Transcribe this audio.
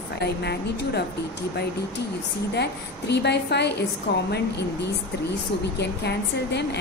5. By magnitude of dt by dt, you see that 3 by 5 is common in these three, so we can cancel them.